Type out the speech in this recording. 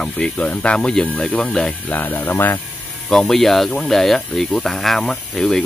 Làm việc rồi anh ta mới dừng lại cái vấn đề là drama. Còn bây giờ cái vấn đề á, thì của Tạ Am á, thì quý vị.